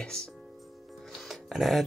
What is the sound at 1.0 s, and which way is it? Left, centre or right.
Music, centre.